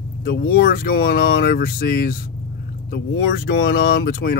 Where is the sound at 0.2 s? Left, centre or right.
Left.